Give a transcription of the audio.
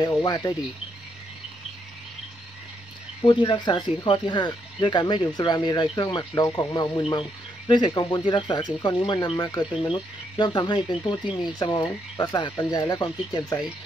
โอวาทได้ดี ผู้ที่รักษาศีลข้อที่ 5 ด้วยการไม่ดื่มสุราเมรัยเครื่องหมักดองของเมามึนเมา ด้วยเหตุของบุญที่รักษาศีลข้อนี้เมื่อนำมาเกิดเป็นมนุษย์ ย่อมทำให้เป็นผู้ที่มีสมองประสาทปัญญาและความคิดแจ่มใส